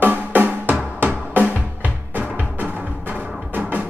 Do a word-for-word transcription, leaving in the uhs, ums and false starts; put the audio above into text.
(no speech)